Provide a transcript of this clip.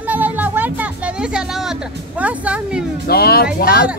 Me doy la vuelta, le dice a la otra, vos sos mi mayor.